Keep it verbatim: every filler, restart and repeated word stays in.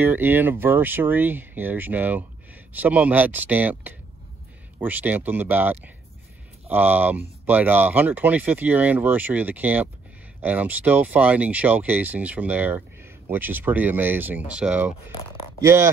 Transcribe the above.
Year anniversary. Yeah, there's no, some of them had stamped, were stamped on the back. Um, but uh, hundred twenty-fifth year anniversary of the camp, and I'm still finding shell casings from there, which is pretty amazing. So yeah.